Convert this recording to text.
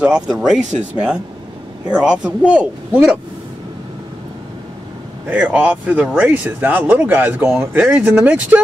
Off the races, man. They're off the, whoa, look at them. They're off to the races. Now little guy's going, there he's in the mix too.